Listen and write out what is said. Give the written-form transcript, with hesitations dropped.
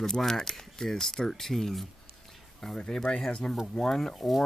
The black is 13. If anybody has number 1 or